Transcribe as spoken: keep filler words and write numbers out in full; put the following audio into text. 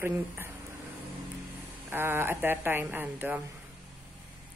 Uh, at that time, and um,